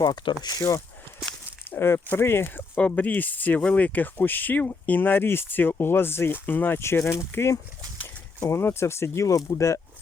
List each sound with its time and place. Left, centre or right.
0.0 s speech: left
1.7 s speech: left